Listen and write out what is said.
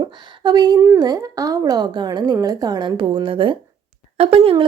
അപ്പോൾ ഇന്ന് ആ വ്ളോഗാണ് നിങ്ങൾ കാണാൻ പോകുന്നത്. അപ്പോൾ ഞങ്ങൾ